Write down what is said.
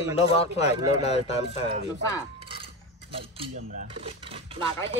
នៅអត់ខ្លាចនៅដើរតាមសារវា សារ បែកពីអមរា ណាកន្លែង។